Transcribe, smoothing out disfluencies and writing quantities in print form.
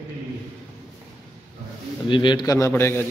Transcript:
अभी वेट करना पड़ेगा जी।